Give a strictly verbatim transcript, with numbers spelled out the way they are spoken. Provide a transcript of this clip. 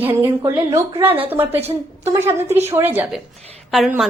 ঘ্যান ঘ্যান করলে লোকরা না তোমার পেছন, তোমার সামনে থেকে সরে যাবে, কারণ।